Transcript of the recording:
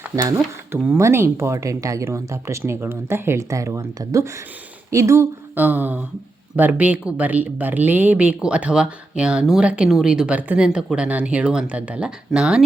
ನಾನು ತುಂಬಾ ಇಂಪಾರ್ಟೆಂಟ್ ಆಗಿರುವಂಥ ಪ್ರಶ್ನೆಗಳು ಅಂತ ಹೇಳ್ತಾ ಇರುವಂಥದ್ದು. ಇದು ಬರಬೇಕು, ಬರಲೇಬೇಕು ಅಥವಾ 100ಕ್ಕೆ 100 ಇದು ಬರ್ತದೆ ಅಂತ ಕೂಡ ನಾನು ಹೇಳುವಂಥದ್ದಲ್ಲ. ನಾನು.